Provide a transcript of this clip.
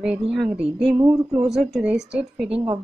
Very hungry. They moved closer to the state feeding of.